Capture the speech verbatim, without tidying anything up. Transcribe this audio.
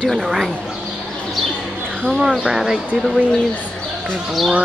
Doing it right. Come on, Braddock, do the weaves. Good boy.